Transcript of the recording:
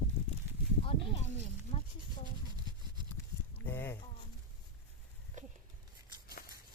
อ๋อ นี่อันนี้มัดชิโซค่ะ แน่ โอเค